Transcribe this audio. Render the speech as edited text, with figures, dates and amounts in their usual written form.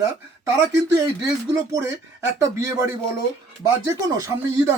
তারা কিন্তু এই ড্রেসগুলো পরে একটা বিয়ে বাড়ি বলো বা যে কোনো সামনে ঈদ।